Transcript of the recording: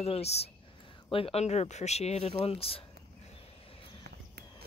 Those, like, underappreciated ones.